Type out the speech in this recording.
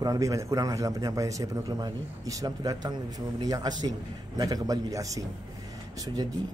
Kurang lebih banyak kurang lah dalam penyampaian saya penuh kelemahan ni. Islam tu datang dari semua benda yang asing dan akan kembali menjadi asing. So jadi.